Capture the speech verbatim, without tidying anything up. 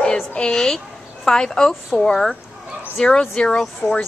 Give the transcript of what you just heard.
Is A five oh four zero zero four.